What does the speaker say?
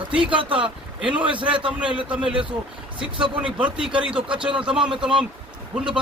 નથી કરતા, એનો શ્રેય તમે લેશો. શિક્ષકોની ભરતી કરી તો કચ્છના તમામે તમામ ગુંડ.